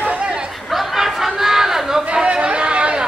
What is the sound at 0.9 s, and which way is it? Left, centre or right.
Chatter, centre.